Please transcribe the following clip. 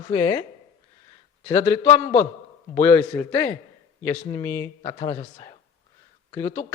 후에 제자들이 또 한 번 모여 있을 때 예수님이 나타나셨어요. 그리고.